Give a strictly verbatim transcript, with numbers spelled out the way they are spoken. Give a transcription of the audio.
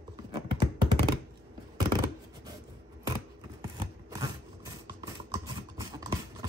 (no speech)